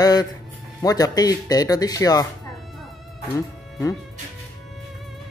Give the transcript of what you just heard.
Mua cho cái tệ cho tí xíu. Ừ.